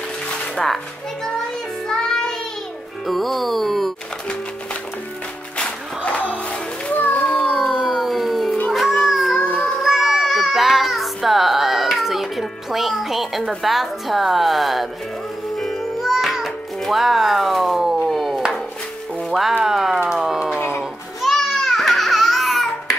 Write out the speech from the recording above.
That. Look at all your slime. Ooh. Ooh. The bath stuff. So you can paint in the bathtub. Wow. Wow. Yeah.